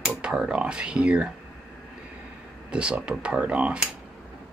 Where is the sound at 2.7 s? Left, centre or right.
Centre.